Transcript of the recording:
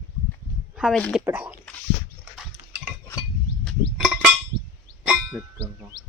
હવે દીપડો.